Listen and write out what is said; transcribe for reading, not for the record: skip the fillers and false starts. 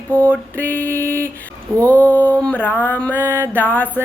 போற்றி. ஓம் ராமதாச.